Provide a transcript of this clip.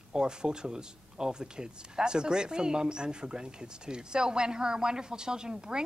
or photos of the kids. That's so great for mum and for grandkids too. So when her wonderful children bring